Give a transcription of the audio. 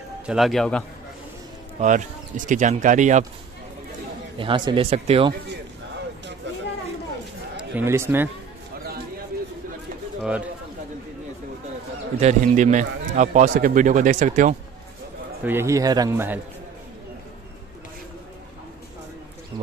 चला गया होगा। और इसकी जानकारी आप यहाँ से ले सकते हो इंग्लिश में और इधर हिंदी में। आप पॉज करके वीडियो को देख सकते हो। तो यही है रंग महल।